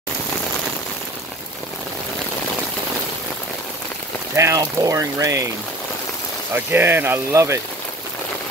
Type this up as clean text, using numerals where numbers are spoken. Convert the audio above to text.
Downpouring rain. Again, I love it.